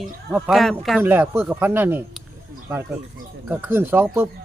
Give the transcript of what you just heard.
มาฝัน คืนแรกปึ๊บก็ฝันนั่นนี่ บาดก็คืนสองปึ๊บ